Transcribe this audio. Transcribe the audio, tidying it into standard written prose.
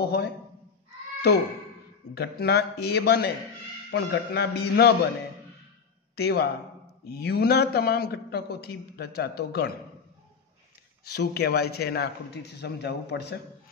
હોય તો ઘટના એ બને પણ ઘટના બી ન બને તેવા યુના તમામ ઘટકોથી રચાતો ગણ શું કહેવાય છે, એના આકૃતિથી સમજાવવું પડશે.